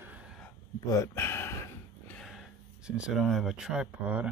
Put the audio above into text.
But since I don't have a tripod,